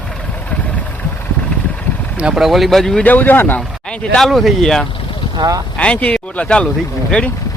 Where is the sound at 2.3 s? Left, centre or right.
Centre.